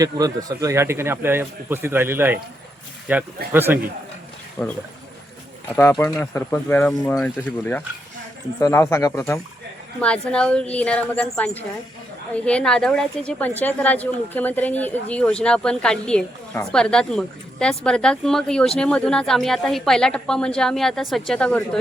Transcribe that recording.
वृंद सगळं ह्या ठिकाणी आपल्या उपस्थित राहिलेलं आहे या प्रसंगी. बरोबर. आता आपण सरपंच मॅडम यांच्याशी बोलूया. तुमचं नाव सांगा प्रथम. माझं नाव लीना रमाकांत पांचाळ. हे नाधवड्याचे जे पंचायत राज मुख्यमंत्र्यांनी जी योजना आपण काढली आहे स्पर्धात्मक, त्या स्पर्धात्मक योजनेमधूनच आम्ही आता ही पहिला टप्पा म्हणजे आम्ही आता स्वच्छता करतोय.